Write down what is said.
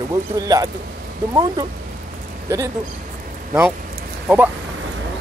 O outro lado do mundo, querido. Não. Oba!